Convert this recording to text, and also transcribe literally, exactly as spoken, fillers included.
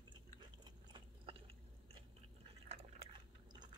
(no speech)